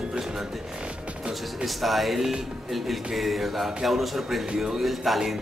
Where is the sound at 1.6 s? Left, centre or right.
Centre.